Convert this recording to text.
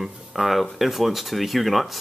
influence to the Huguenots.